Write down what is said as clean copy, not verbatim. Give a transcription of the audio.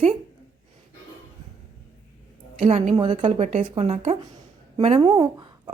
ఇలా అన్ని మోదకాలు పెట్టేసుకున్నాక మనము.